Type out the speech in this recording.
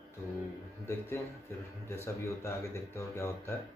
तो देखते हैं फिर जैसा भी होता है आगे देखते हैं और क्या होता है।